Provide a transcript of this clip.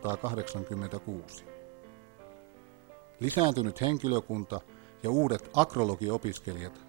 1986. Lisääntynyt henkilökunta ja uudet agrologiopiskelijat.